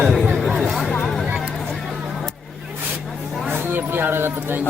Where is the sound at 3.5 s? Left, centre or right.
Right.